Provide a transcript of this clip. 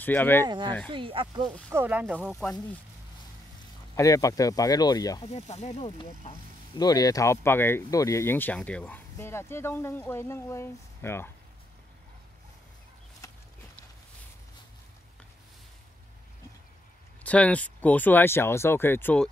水啊，欲水啊，过咱就好管理。啊，这个缚著缚个落梨哦。啊，这缚咧落梨的头。落梨的头，缚的落梨的影响著无？袂啦，这拢软话软话。啊。趁果树还小的时候，可以做。